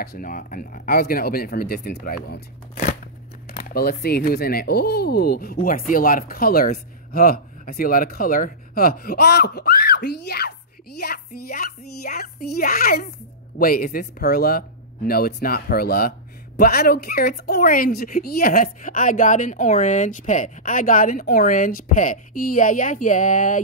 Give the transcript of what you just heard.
Actually, no, I'm not. I was going to open it from a distance, but I won't. But let's see who's in it. Ooh, ooh, I see a lot of colors. Huh, I see a lot of color. Huh. Oh, oh, yes, yes, yes, yes, yes. Wait, is this Perla? No, it's not Perla. But I don't care, it's orange. Yes, I got an orange pet. I got an orange pet. Yeah, yeah, yeah.